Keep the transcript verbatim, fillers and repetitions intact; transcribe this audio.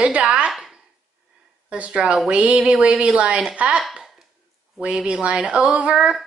A dot. Let's draw a wavy, wavy line up, wavy line over.